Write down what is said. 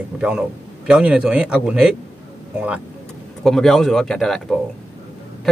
မပြောင်းတော့ဘူး။ပြောင်းနေတယ်ဆိုရင်အောက်ကိုနှိပ် on လိုက်။ကိုမပြောင်းဆိုတော့ပြန်တက်လိုက်အပေါ်။